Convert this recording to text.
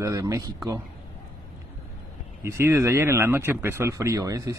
De México. Y sí, desde ayer en la noche empezó el frío, ¿eh? Sí.